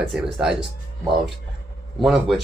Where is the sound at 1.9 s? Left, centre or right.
Centre.